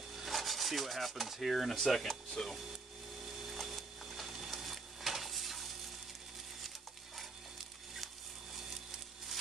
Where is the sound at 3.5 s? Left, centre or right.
Centre.